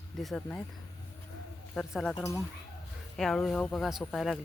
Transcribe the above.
दिसत नाहीत. तर चला तर मग हे आळू ह्या बघा सुकायला लागली.